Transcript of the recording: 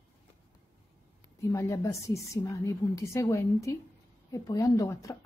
Di maglia bassissima nei punti seguenti e poi andrò